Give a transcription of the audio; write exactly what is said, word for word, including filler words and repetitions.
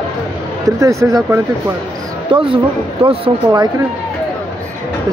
trinta e seis a quarenta e quatro. Todos, todos são com lycra?